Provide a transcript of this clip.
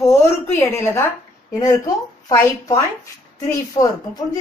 4க்கும் இடையில தான் என்ன இருக்கும்? 5.34 இருக்கும். புரிஞ்சு?